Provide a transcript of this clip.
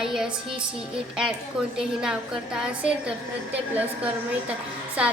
S, he, she, it and. कोणतेही नाव कर्ता असेल तर प्रत्यय प्लस कर्म येतात. सात.